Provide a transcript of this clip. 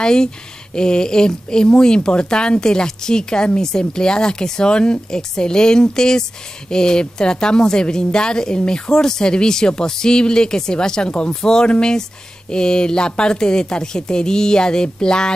Es muy importante, las chicas, mis empleadas que son excelentes, tratamos de brindar el mejor servicio posible, que se vayan conformes, la parte de tarjetería, de plan.